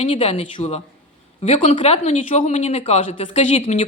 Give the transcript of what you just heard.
Ніде не чула. Ви конкретно нічого мені не кажете. Скажіть мені,